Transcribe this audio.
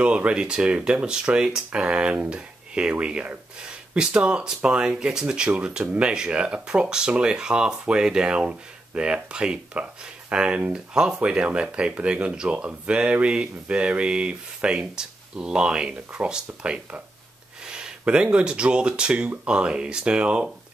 All ready to demonstrate, and here we go. We start by getting the children to measure approximately halfway down their paper. And halfway down their paper they're going to draw a very, very faint line across the paper. We're then going to draw the two eyes. Now,